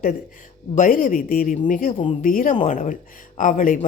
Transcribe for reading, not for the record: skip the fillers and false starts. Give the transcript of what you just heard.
பைரவி தேவி மிகவும் வீரமானவள். அவளை